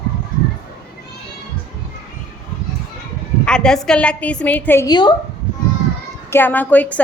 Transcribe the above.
આ 10 કલાક 30 મિનિટ થઈ ગયું કે આમાં કોઈક?